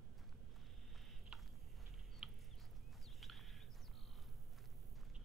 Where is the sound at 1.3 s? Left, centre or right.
Centre.